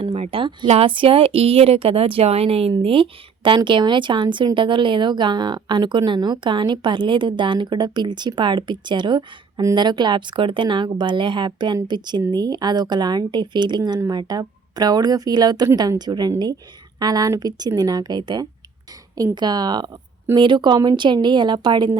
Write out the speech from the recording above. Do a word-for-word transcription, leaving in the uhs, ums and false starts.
అనమాట. Last year ఈ year కదా జాయిన్ అయింది. దానికి ఏమైనా ఛాన్స్ ఉంటుందో లేదో గా అనుకున్నాను, కానీ పర్లేదు, దాన్ని కూడా పిలిచి పాడిపించారు. అందరూ క్లాప్స్ కొడితే నాకు భలే హ్యాపీ అనిపించింది. అదొకలాంటి ఫీలింగ్ అనమాట. ప్రౌడ్గా ఫీల్ అవుతుంటాం చూడండి, అలా అనిపించింది నాకైతే. ఇంకా మీరు కామెంట్ చేయండి ఎలా పాడింది.